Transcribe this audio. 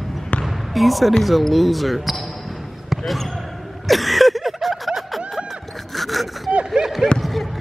He said he's a loser.